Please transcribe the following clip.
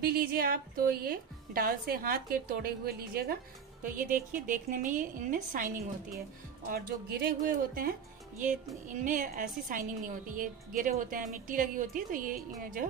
भी लीजिए आप तो ये डाल से हाथ के तोड़े हुए लीजिएगा। तो ये देखिए, देखने में ये इनमें शाइनिंग होती है, और जो गिरे हुए होते हैं ये इनमें ऐसी शाइनिंग नहीं होती। ये गिरे होते हैं, मिट्टी लगी होती है, तो ये जो है।